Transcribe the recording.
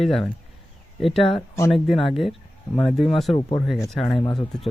যাবেন। এটা অনেক দিন আগের, মানে 2 মাসের উপর হয়ে গেছে, 2.5 মাস হতে।